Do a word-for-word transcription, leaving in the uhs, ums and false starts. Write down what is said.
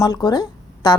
করে। তার।